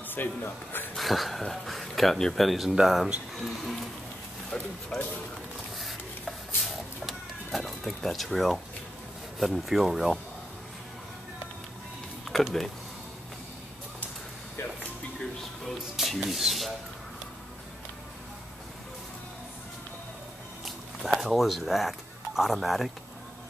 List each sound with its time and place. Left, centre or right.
0.1 s a man's voice: left
0.9 s speech: centre
4.5 s speech: centre
5.8 s a sound: centre
9.4 s speech: centre
15.6 s music: centre
16.2 s speech: centre
20.6 s a sound: centre